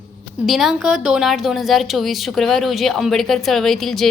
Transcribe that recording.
दिनांक 2/8/2024 शुक्रवार रोजी आंबेडकर चळवळीतील.